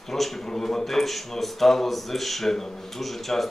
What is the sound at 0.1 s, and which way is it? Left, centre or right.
A man's voice, centre.